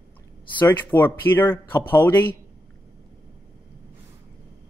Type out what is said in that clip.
Search for Peter Capaldi.